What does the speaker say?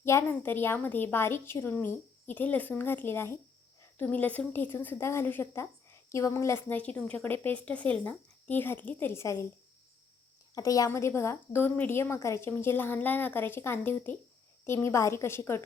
यानंतर यामध्ये बारीक चिरून मी इथे लसूण घातलेला आहे. तुम्ही लसूण ठेचूनसुद्धा घालू शकता किंवा मग लसणाची तुमच्याकडे पेस्ट असेल ना ती घातली तरी चालेल. आता यामध्ये बघा 2 मीडियम आकाराचे म्हणजे लहान लहान आकाराचे कांदे होते, ते मी बारीक असे कट.